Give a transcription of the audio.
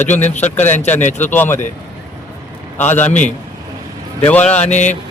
राजू निमसटकर यांच्या नेतृत्वामध्ये आज आम्ही देवाळा आणि